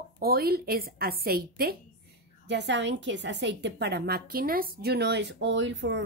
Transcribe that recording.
Oil es aceite. Ya saben que es aceite para máquinas. You know, es oil for.